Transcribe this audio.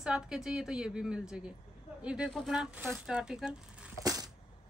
साथ के चाहिए तो ये भी मिल जाएंगे। ये देखो अपना फर्स्ट आर्टिकल।